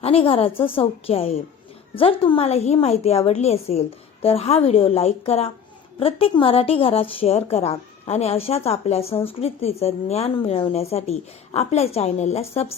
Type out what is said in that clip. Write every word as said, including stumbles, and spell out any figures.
आणि घराचं सौख्य आहे. जर तुम्हाला ही माहिती आवडली असेल तर हा व्हिडिओ लाईक करा, प्रत्येक मराठी घरात शेअर करा आणि अशाच आपल्या संस्कृतीचं ज्ञान मिळवण्यासाठी आपल्या चॅनलला सबस्क्राईब.